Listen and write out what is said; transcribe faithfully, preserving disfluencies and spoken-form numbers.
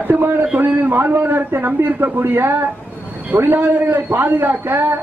கட்டுமான தொழிலின் வாழ்வாதாரத்தை நம்பி இருக்கக்கூடிய தொழிலாளர்களை பாதுகாக்க.